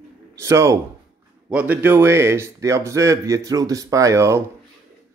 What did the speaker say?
So, what they do is they observe you through the spy hole.